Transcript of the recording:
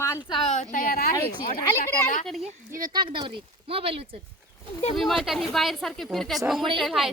माल तयार आहे. अलीकडे अलीकडे ये. इथं कागदावर ये. मोबाईल उचल. तुम्ही म्हणता बाहेर सारखे फिरतात, मग मटेरियल आहे.